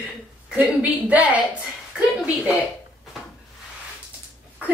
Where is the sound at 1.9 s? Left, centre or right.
Centre.